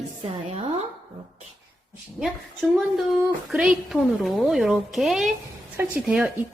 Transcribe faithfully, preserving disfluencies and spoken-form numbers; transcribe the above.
있어요. 이렇게 보시면 중문도 그레이 톤으로 이렇게 설치되어.